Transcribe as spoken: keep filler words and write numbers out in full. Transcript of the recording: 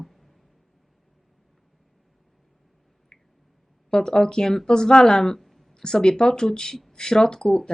Pod okiem pozwalam sobie poczuć w środku.